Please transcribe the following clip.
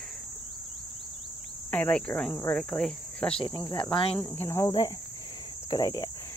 I like growing vertically, especially things that vine and can hold it. It's a good idea.